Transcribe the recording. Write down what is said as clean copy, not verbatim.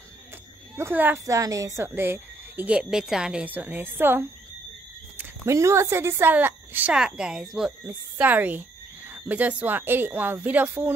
Look laughter and then something deh, it get better and then something deh. So, mi know seh this a short, guys, but mi sorry. Mi just waan edit one video fi unu.